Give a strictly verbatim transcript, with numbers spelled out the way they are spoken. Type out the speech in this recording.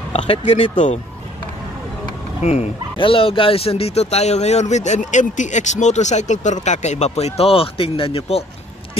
Bakit ganito? Hmm. Hello guys, nandito tayo ngayon with an M T X motorcycle pero kakaiba po ito. Tingnan nyo po.